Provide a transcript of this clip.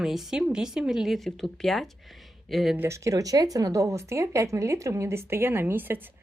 7-8 мл, тут 5. Для шкіри очей це надовго стає 5 мл, мені десь стає на місяць.